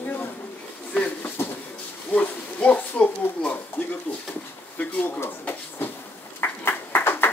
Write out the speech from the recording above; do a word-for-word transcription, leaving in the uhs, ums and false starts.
Семь, восемь. Бокс стоп по углам. Не готов. ТКО красный.